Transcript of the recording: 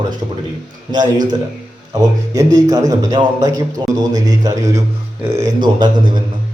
ഇഷ്ടപ്പെട്ടിരിക്കും, ഞാൻ എഴുതിത്തരാം. അപ്പം എന്റെ ഈ കറി കണ്ടു, ഞാൻ ഉണ്ടാക്കി തോന്നുന്നില്ല ഈ കറി ഒരു എന്തോ ഉണ്ടാക്കുന്ന ഇവന്ന്.